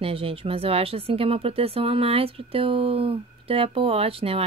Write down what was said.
Né, gente? Mas eu acho assim que é uma proteção a mais pro teu Apple Watch, né? Eu